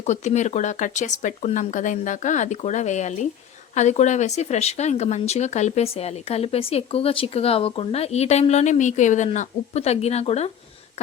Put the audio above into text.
కొత్తిమీర కూడా కట్ చేసి పెట్టుకున్నాం కదా ఇందాక, అది కూడా వేయాలి. అది కూడా వేసి ఫ్రెష్గా ఇంకా మంచిగా కలిపేసేయాలి. కలిపేసి ఎక్కువగా చిక్కగా అవ్వకుండా ఈ టైంలోనే మీకు ఏదన్నా ఉప్పు తగ్గినా కూడా.